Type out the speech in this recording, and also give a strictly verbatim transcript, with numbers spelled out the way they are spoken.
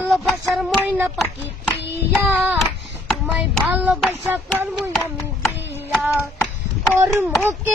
ভালোবাসার ময়না পাখি টিয়া, তোমায় ভালোবাসা করবো আমি দিয়া। ওর মুখে।